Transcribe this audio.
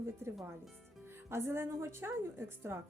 Витривалість. А зеленого чаю екстракт.